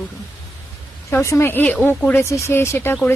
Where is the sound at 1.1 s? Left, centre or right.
Left.